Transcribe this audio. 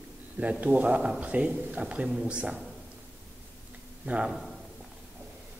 La Torah après Moussa. Naam.